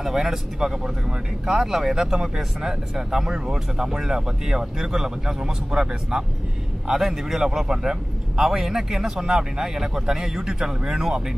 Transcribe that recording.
அந்த வயநாடு சுற்றி பார்க்க போகிறதுக்கு முன்னாடி காரில் அவள் யதார்த்தமாக பேசின சில தமிழ் வேர்ட்ஸ், தமிழில் பற்றி அவள் திருக்குறளை பற்றி ரொம்ப சூப்பராக பேசினான். அதை இந்த வீடியோவில் அப்லோட் பண்ணுறேன். அவள் எனக்கு என்ன சொன்னா அப்படின்னா, எனக்கு ஒரு தனியாக யூடியூப் சேனல் வேணும் அப்படின்னு.